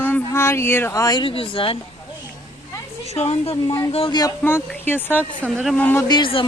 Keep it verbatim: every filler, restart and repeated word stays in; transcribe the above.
Her yeri ayrı güzel. Şu anda mangal yapmak yasak sanırım ama bir zaman.